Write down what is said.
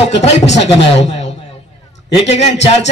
कतराई पिसा कमायो। एक एक चार चार।